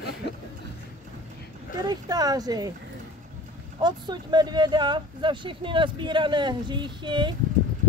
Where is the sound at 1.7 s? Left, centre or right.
Centre.